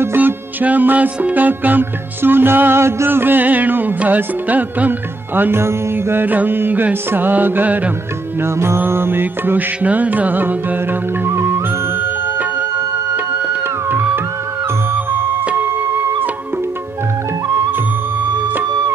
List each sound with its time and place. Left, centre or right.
0.0 s music: right
8.4 s music: right
13.8 s music: right